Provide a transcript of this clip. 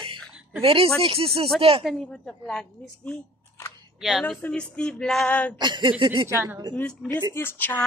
Very sexy sister. What is the name of the vlog? Miss D? Yeah, Hello to Miss D Vlog. Miss D's channel. Miss D's channel.